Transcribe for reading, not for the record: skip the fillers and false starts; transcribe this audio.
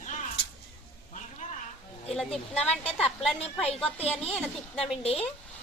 ఇలా తిప్పుతున్నామంటే తప్పలన్నీ పైకి వస్తాయని ఇలా తిప్పుతున్నామండి.